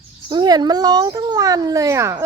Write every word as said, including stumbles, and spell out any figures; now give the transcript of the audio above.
หนูเห็นมันร้องทั้งวันเลยอ่ะ